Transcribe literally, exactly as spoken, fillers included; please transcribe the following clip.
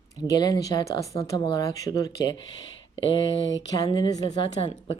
Gelen işaret aslında tam olarak şudur ki e, kendinizle zaten.